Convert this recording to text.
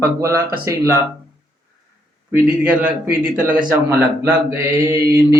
Pag wala kasing lock, pwede talaga siyang malaglag. Eh, hindi.